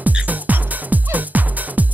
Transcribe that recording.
(no speech)